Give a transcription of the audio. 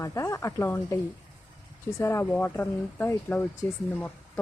అట్లా ఉంటాయి. చూసారా, ఆ వాటర్ అంతా ఇట్లా వచ్చేసింది మొత్తం.